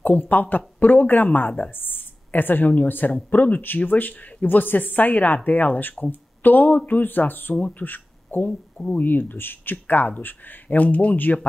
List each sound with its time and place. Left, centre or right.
0.0 s a woman's voice: left
7.8 s a sound: left
8.5 s speech: centre
8.9 s a woman's voice: left